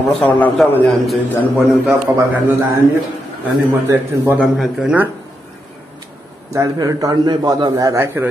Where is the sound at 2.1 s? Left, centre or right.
Right.